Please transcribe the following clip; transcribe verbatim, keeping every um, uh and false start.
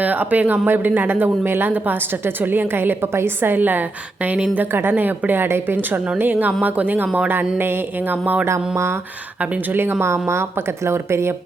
அப்போ எங்கள் அம்மா இப்படி நடந்த உண்மையெல்லாம் அந்த பாஸ்டர்கிட்ட சொல்லி, என் கையில் இப்போ பைசா இல்லை, நான் இனி இந்த கடனை எப்படி அடைப்பேன்னு சொன்னோடனே, எங்கள் அம்மாவுக்கு வந்து எங்கள் அம்மாவோட அண்ணன், எங்கள் அம்மாவோட அம்மா அப்படின்னு சொல்லி எங்கள் மாமா, பக்கத்தில் ஒரு பெரிய.